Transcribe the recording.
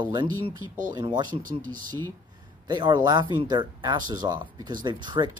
The lending people in Washington, D.C., they are laughing their asses off because they've tricked